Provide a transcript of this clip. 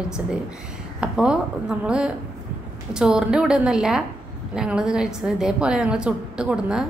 കഴിച്ചത്. അപ്പോൾ നമ്മൾ ചോറിന്റെ കൂടെ ഒന്നല്ല ഞങ്ങളിത് കഴിച്ചത്. ഇതേപോലെ ഞങ്ങൾ ചുട്ട് കൊടുന്ന.